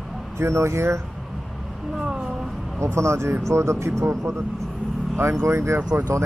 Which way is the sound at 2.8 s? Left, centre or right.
Right.